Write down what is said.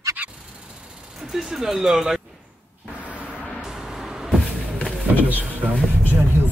Wat is er nou, Lola? Huisarts gegaan. Zijn heel.